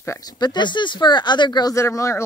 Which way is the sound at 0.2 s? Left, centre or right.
Left.